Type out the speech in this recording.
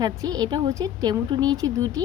এটা হচ্ছে টমেটো নিয়েছি দুটি।